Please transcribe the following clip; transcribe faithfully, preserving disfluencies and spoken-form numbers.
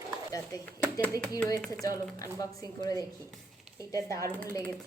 এটাতে এটাতে কি রয়েছে চলো আনবক্সিং করে দেখি। এটা দারুণ লেগেছে।